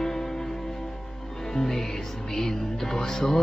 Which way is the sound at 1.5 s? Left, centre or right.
Centre.